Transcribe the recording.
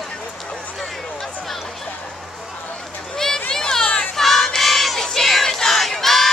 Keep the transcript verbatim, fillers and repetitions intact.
If you are coming to cheer with all your might.